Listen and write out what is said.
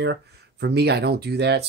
For me, I don't do that.